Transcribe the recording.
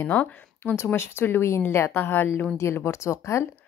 وأنتم شفتوا اللوين اللي عطاها اللون ديال البرتقال.